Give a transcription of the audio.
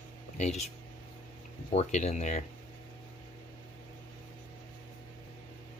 And you just work it in there.